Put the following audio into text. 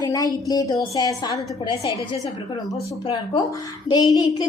இட்லி, தோசை, சாதத்துக்கு கூட சைட் டிஷ்ஷாக சாப்பிட்றதுக்கு ரொம்ப சூப்பராக இருக்கும். டெய்லி இட்லி.